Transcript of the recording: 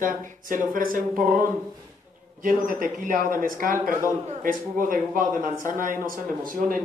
Se le ofrece un porrón lleno de tequila o de mezcal, perdón, es jugo de uva o de manzana, y no se me emocionen.